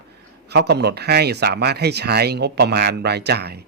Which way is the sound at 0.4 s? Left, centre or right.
Right.